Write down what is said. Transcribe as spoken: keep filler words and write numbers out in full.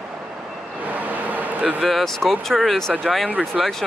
The sculpture is a giant reflection.